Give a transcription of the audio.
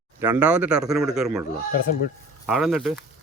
രണ്ടാമത്തെ ടെറസിന് കൂടി കയറുമ്പോഴല്ലോ ടെറസും വീട്. അവിടെ നിന്നിട്ട്.